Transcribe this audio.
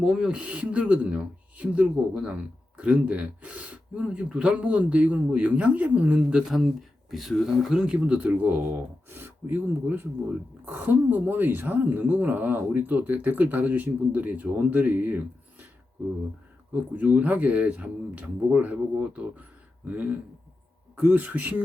몸이 힘들거든요. 힘들고 그냥 그런데 이거는 지금 2달 먹었는데 이건 뭐 영양제 먹는 듯한 비슷한 그런 기분도 들고 이건 뭐 그래서 뭐 큰 뭐 몸에 이상은 없는 거구나. 우리 또 댓글 달아주신 분들이 조언들이 꾸준하게 장복을 해보고 또 그 수십.